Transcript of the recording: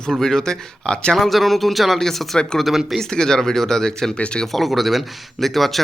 ফুল ভিডিওতে। আর চ্যানেল যারা নতুন, চ্যানেলটিকে সাবস্ক্রাইব করে দেবেন, পেজ থেকে যারা ভিডিওটা দেখছেন পেজটাকে ফলো করে দেবেন। দেখতে পাচ্ছেন।